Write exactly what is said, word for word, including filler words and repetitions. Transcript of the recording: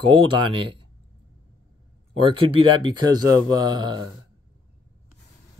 gold on it. Or it could be that because of uh,